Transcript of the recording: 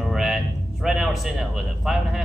We're at. So right now we're sitting at, what is it, 5.5